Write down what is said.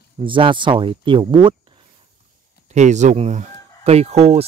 Ra sỏi tiểu buốt thì dùng cây khô.